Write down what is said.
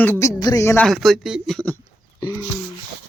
ಬಿದ್ದರೆ ಏನಾಗ್ತೈತಿ?